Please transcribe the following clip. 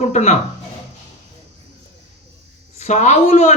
అనుకుంటున్నాం. సావులు.